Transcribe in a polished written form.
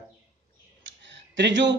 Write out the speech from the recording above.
ત્રીજું.